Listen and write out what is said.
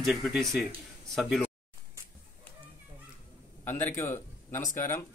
ZPTC సభ్యులు. అందరికీ నమస్కారం.